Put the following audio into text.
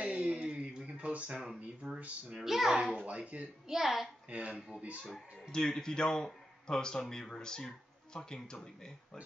Hey, we can post that on Miiverse and everybody will like it. Yeah. And we'll be so cool. Dude, if you don't post on Miiverse, you fucking delete me. Like.